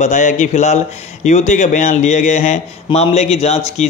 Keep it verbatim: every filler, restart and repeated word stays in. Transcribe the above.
बताया कि फिलहाल युवती के बयान लिए गए हैं, मामले की जांच की।